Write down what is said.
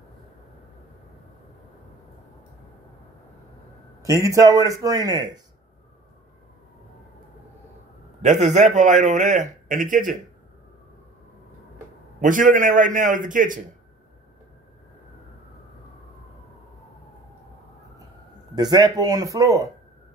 Can you tell where the screen is? That's the Zapper light over there in the kitchen. What you're looking at right now is the kitchen. The Zapper on the floor.